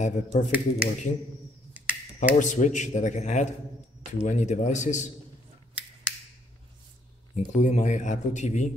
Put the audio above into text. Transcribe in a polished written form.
I have a perfectly working PowerSwitch that I can add to any devices, including my Apple TV.